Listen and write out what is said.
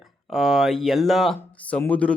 ಎಲ್ಲ ಸಮುದ್ರದ.